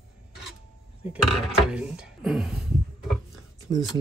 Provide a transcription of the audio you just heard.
I think I got tightened. Let's loosen.